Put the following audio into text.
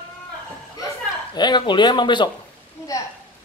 Masa? Nggak kuliah emang besok? Enggak.